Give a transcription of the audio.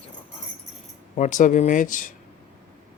WhatsApp image.